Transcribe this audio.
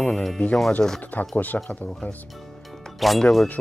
때문에 미경화젤부터 닦고 시작하도록 하겠습니다. 완벽을